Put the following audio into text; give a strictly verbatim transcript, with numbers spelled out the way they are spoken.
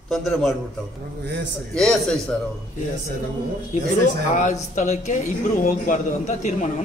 ತೊಂದರೆ ಮಾಡಿಬಿಟ್ಟವ್ರು. A S I sir ಅವರು. ಇಬ್ಬರು ಆ ಸ್ಥಳಕ್ಕೆ ಇಬ್ಬರು ಹೋಗಬಾರ್ದು ಅಂತ ತೀರ್ಮಾನವನ್ನು.